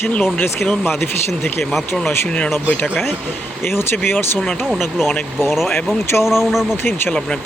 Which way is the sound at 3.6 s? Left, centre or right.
Left.